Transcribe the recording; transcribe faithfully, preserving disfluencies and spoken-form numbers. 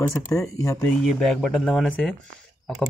कर सकते हैं। यहाँ पे ये बैक बटन दबाने से आपका।